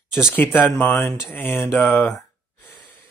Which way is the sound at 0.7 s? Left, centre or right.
Centre.